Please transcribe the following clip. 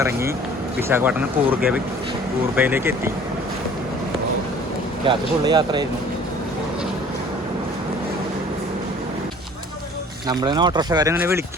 ഇറങ്ങി വിശാഖപട്ടണം കൂർബയിലേക്ക് എത്തി. രാത്രി ഫുള്ള് യാത്രയായിരുന്നു. നമ്മളിങ്ങനെ ഓട്ടോറിക്ഷക്കാരിങ്ങനെ.